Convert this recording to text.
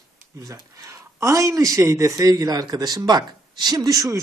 Güzel. Aynı şeyde sevgili arkadaşım bak. Şimdi şu